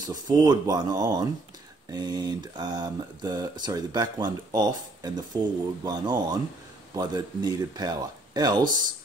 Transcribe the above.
The forward one on and the back one off and the forward one on by the needed power. Else,